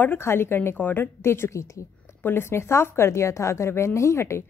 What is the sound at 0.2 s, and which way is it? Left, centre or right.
Speech, left.